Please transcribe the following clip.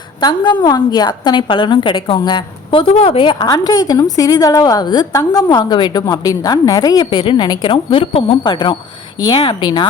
தங்கம் வாங்கிய அத்தனை பலனும் கிடைக்குங்க. பொதுவாகவே அன்றைய தினம் சிறிதளவாவது தங்கம் வாங்க வேண்டும் அப்படின்னு தான் நிறைய பேர் நினைக்கிறோம், விருப்பமும் படுறோம். ஏன் அப்படின்னா